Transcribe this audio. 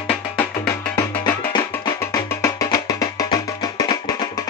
(no speech)